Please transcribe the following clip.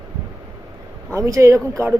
আমি চাই এরকম কারো।